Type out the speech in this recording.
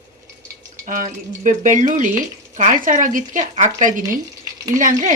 ಬೆಳ್ಳುಳ್ಳಿ ಕಾಳು ಸಾರಾಗಿದ್ದಕ್ಕೆ ಹಾಕ್ತಾಯಿದ್ದೀನಿ, ಇಲ್ಲಾಂದರೆ.